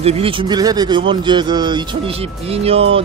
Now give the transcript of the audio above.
이제 미리 준비를 해야 되니까 이번 이제 그 2022년.